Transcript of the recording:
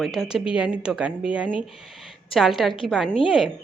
এটা হচ্ছে বিরিয়ানির দোকান। বিরিয়ানি চালটা আর কি বানিয়ে।